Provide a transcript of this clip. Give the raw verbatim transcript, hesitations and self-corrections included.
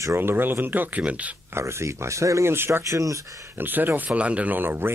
On the relevant documents. I received my sailing instructions and set off for London on a rare.